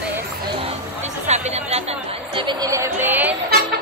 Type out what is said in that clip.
Ayan. Ito yung sasabi ng tatandaan. 7-Eleven.